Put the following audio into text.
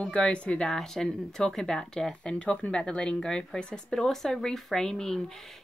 We'll go through that and talk about death and talking about the letting go process, but also reframing